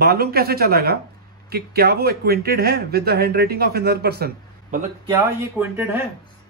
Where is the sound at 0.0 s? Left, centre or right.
Right.